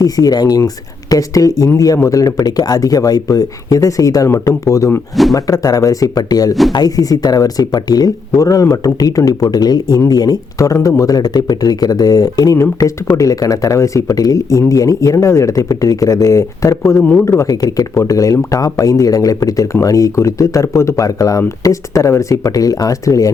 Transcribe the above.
ICC rankings டெஸ்டில் India முதலிடம் பிடிக்க அதிக வாய்ப்பு. இதை செய்தால் மட்டும் போதும். மற்ற தரவரிசை பட்டியல். ஐசிசி தரவரிசை பட்டியலில் ஒருநாள் மற்றும் T20 போட்டிகளில் இந்திய அணி தொடர்ந்து முதலிடத்தை பெற்றிருக்கிறது. எனினும் டெஸ்ட் போட்டிகளுக்கான தரவரிசை பட்டியலில் இந்திய அணி இரண்டாவது இடத்தை பெற்றிருக்கிறது. தற்போது மூன்று வகை கிரிக்கெட் போட்டிகளிலும் டாப் 5 இடங்களை பிடித்திருக்கும் அணியை குறித்து தற்போது பார்க்கலாம். டெஸ்ட் தரவரிசை பட்டியலில் ஆஸ்திரேலிய அணி.